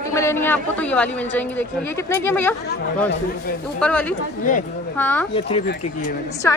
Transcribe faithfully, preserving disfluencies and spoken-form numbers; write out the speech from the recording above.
में लेनी है आपको तो ये वाली मिल जाएंगी। देखिए ये कितने की है भैया? ऊपर वाली? ये हाँ, ये थ्री फिफ्टी की है। स्टार्ट।